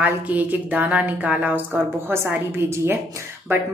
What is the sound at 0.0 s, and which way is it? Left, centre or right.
A woman's voice, right.